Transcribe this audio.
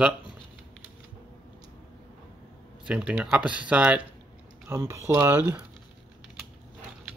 Up. Same thing on the opposite side. Unplug.